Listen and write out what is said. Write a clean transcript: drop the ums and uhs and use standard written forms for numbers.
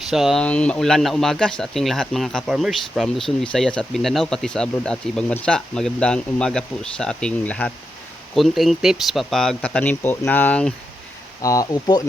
Isang maulan na umaga sa ating lahat, mga ka-farmers from Luzon, Visayas at Mindanao, pati sa abroad at sa ibang bansa. Magandang umaga po sa ating lahat. Kunting tips pagtatanim po ng upo.